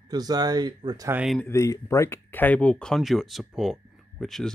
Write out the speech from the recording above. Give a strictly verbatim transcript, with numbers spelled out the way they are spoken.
because they retain the brake cable conduit support, which is